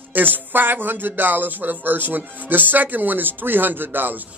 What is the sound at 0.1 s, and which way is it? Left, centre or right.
Speech, right.